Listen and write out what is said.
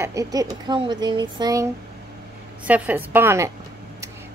It didn't come with anything except for its bonnet.